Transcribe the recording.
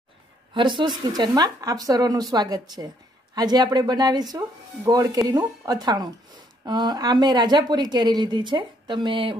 હર્ષુસ કિચનમાં આપ સર્વનું સ્વાગત છે. આજે આપણે બનાવીશું ગોળ કેરીનું અથાણું. આ મેં રાજાપુરી કેરી લીધી છે. તમે